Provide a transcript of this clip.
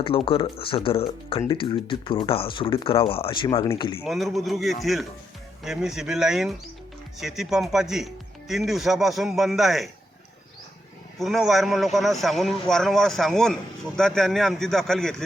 लवकर सदर खंडित विद्युत पुरवठा सुरळीत करावा अशी मागणी केली. मनूर बुद्रुक येथील MECB line शेती पंपाची 3 दिवसापासून बंद आहे. पूर्ण वायरमन लोकांना सांगून, वारंवार सांगून सुद्धा त्यांनी आमची दखल घेतली.